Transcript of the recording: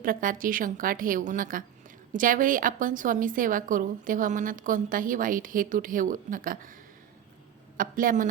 प्रकारची शंका ठेवू नका. ज्यावेळी आपण स्वामी सेवा करू तेव्हा मनात कोणताही वाईट हेतू ठेवू नका. आपल्या मनात.